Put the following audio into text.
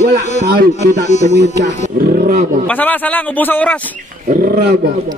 Wala. Foul. Kita. Tumuyod ka. Ramo. Basa-basa lang, ubos sa oras. Ramo.